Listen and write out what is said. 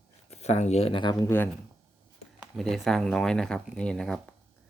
สร้างเยอะนะครับเพื่อนๆไม่ได้สร้างน้อยนะครับนี่นะครับ